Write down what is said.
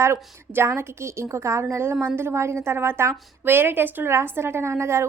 జానకికి ఇంకొక 6 నెలల మందులు వాడిన తర్వాత వేరే టెస్టులు రాస్తారట నాన్నగారు.